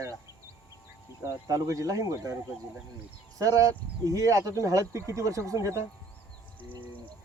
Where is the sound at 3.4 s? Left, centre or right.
Right.